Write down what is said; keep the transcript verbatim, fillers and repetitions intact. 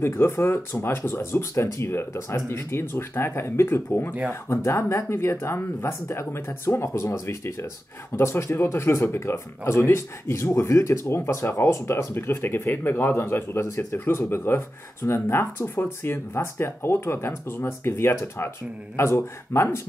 Begriffe zum Beispiel so als Substantive, das heißt, die Mhm. stehen so stärker im Mittelpunkt. Ja. Und da merken wir dann, was in der Argumentation auch besonders wichtig ist. Und das verstehen wir unter Schlüsselbegriffen. Also Okay. nicht, ich suche wild jetzt irgendwas heraus und da ist ein Begriff, der gefällt mir gerade, dann sage ich so, das ist jetzt der Schlüsselbegriff, sondern nachzuvollziehen, was der Autor ganz besonders gewertet hat. Mhm. Also manchmal